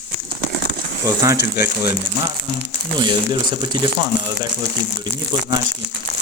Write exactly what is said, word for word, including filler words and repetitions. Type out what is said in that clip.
Позначок деколи нема там. Ну, я дивлюся по телефону, але деколи якісь дурні позначки.